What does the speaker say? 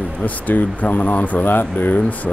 This dude coming on for that dude, so.